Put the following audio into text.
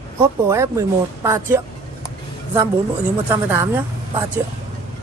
Oppo F11 3 triệu, RAM 4 bộ nhớ 128 nhé, 3 triệu.